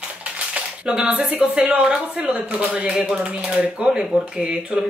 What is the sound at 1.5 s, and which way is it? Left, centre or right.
Speech, centre.